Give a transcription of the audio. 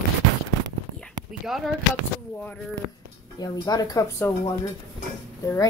Yeah, we got our cups of water. Yeah, we got a cups of water. They're right.